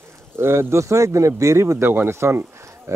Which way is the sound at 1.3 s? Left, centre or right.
Right.